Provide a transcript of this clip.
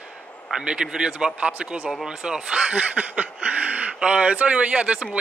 I'm making videos about popsicles all by myself. So anyway, yeah, there's some